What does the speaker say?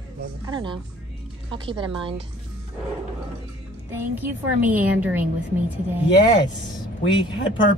I don't know. I'll keep it in mind. Thank you for meandering with me today. Yes, we had purpose.